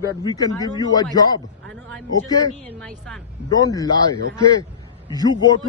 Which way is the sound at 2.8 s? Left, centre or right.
Centre.